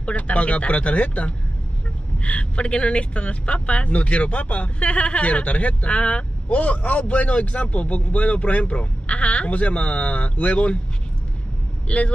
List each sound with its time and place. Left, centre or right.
0.0 s speech: left
11.9 s speech: left